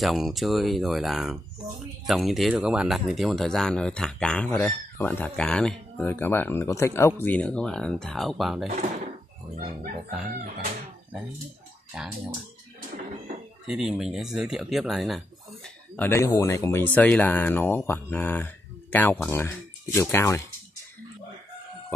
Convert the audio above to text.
Trồng chơi rồi là trồng như thế rồi các bạn đặt như thế một thời gian rồi thả cá vào đây, các bạn thả cá này, rồi các bạn có thích ốc gì nữa các bạn thả ốc vào đây. Rồi có cá, đấy, cá này các bạn. Thế thì mình sẽ giới thiệu tiếp là thế nào. Ở đây cái hồ này của mình xây là nó khoảng cao khoảng cái chiều cao này.